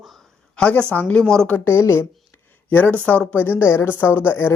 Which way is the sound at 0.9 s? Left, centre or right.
Left.